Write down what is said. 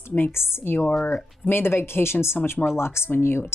Made the vacation so much more luxe when you